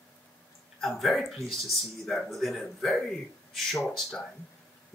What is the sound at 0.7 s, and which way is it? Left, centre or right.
Speech, centre.